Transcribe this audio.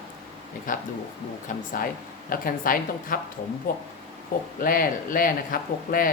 นะครับดูแคลไซต์แล้วแคลไซต์ต้องทับถมพวกแร่นะครับ พวกแร่